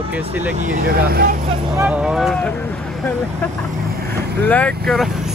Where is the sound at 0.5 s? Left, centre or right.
Right.